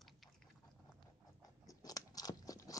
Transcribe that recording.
(no speech)